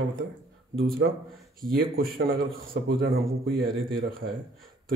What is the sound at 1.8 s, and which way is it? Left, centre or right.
Speech, right.